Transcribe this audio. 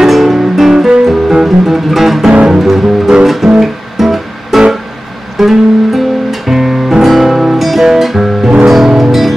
(no speech)